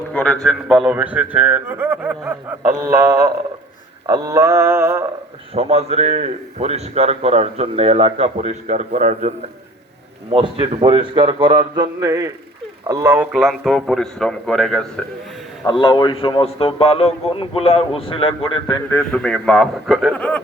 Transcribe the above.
করেছেন, ভালোবেসেছেন। আল্লাহ আল্লাহ সমাজরে পরিষ্কার করার জন্য, এলাকা পরিষ্কার করার জন্য, মসজিদ পরিষ্কার করার জন্য আল্লাহ ক্লান্ত পরিশ্রম করে গেছে। আল্লাহ ওই সমস্ত ভালো গুণগুলা উসিলা করে তাইলে তুমি মাফ করে দাও।